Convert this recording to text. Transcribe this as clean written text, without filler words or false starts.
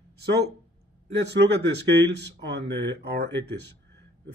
So let's look at the scales on our ECDIS.